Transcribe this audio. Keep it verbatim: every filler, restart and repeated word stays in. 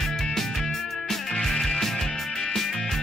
(no speech)